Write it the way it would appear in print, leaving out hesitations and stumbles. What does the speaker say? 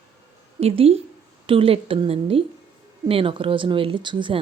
ఇది టూలెట్ ఉందండి. నేను ఒక రోజున వెళ్ళి చూశాను.